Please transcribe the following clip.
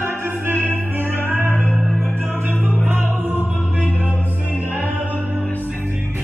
Just live forever, but don't have the power, but we never say never. Sitting.